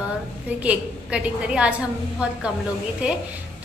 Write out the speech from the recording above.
फिर cake cutting करी। आज हम बहुत कम लोग ही थे।